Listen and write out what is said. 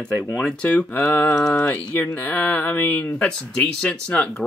if they wanted to. I mean, that's decent. It's not